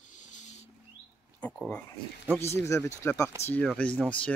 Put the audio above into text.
Donc ici vous avez toute la partie résidentielle.